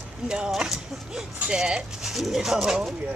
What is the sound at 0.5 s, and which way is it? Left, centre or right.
Speech, centre.